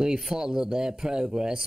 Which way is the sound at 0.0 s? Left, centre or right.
Right.